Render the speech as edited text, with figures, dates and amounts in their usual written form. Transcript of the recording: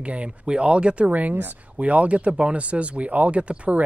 Game. We all get the rings, we all get the bonuses, we all get the parade.